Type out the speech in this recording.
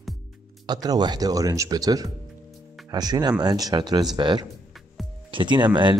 قطرة واحدة orange bitter، 20 ml Chartreuse vert، 30 ml.